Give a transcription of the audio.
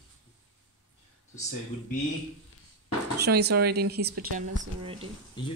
To say goodbye. João is already in his pajamas already.